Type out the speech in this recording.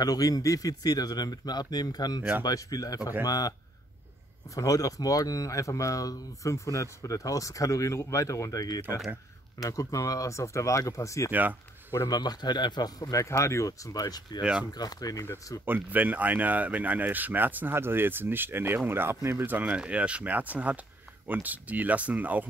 Kaloriendefizit, also damit man abnehmen kann, zum Beispiel einfach mal von heute auf morgen einfach mal 500 oder 1000 Kalorien weiter runter geht. Ja. Und dann guckt man mal, was auf der Waage passiert. Oder man macht halt einfach mehr Cardio zum Beispiel, ja, zum Krafttraining dazu. Und wenn einer Schmerzen hat, also jetzt nicht Ernährung oder abnehmen will, sondern eher Schmerzen hat und die lassen auch